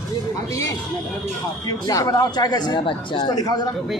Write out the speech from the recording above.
Aunty जी, हाँ, P के बताओ चाय कैसी? मेरा बच्चा है। इसको दिखाओ जरा।